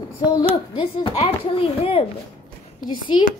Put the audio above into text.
So look, this is actually him. You see?